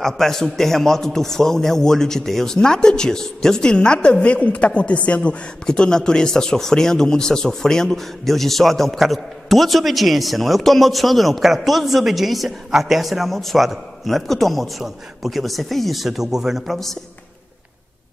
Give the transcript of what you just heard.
Aparece um terremoto, um tufão, né? O olho de Deus. Nada disso. Deus não tem nada a ver com o que está acontecendo, porque toda a natureza está sofrendo, o mundo está sofrendo. Deus disse, ó, Adão, por causa da tua desobediência, não é eu que estou amaldiçoando não, por causa da tua desobediência, a terra será amaldiçoada. Não é porque eu estou amaldiçoando, porque você fez isso, você deu o governo para você.